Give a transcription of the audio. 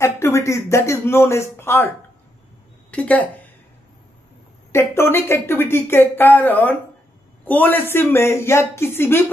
Activity that is known as fault. ठीक है, tectonic activity के कारण कोल सीम में या किसी भी।